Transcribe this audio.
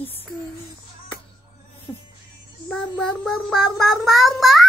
Ba ba ba ba ba ba ba.